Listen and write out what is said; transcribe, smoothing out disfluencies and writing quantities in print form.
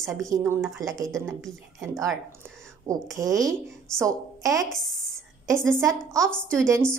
Sabihin nung nakalagay doon na B and R. Okay? So, X is the set of students.